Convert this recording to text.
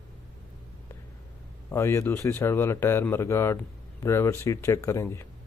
और ये दूसरी साइड वाला टायर, मरगाड़, driver seat check करें जी।